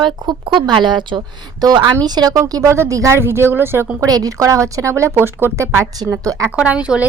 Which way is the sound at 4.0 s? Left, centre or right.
Right.